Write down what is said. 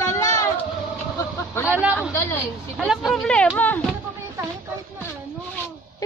Wala, Alam problema. Ano pa may tayo kahit na ano.